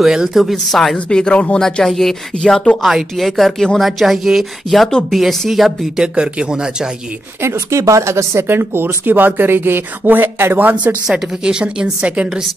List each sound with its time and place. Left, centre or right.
0.0 s speech: centre
0.4 s speech: centre
1.1 s speech: centre
1.6 s speech: centre
2.8 s speech: centre
4.0 s speech: centre
6.1 s a woman's voice: centre
7.4 s speech: right
8.5 s speech: right
11.1 s a woman's voice: centre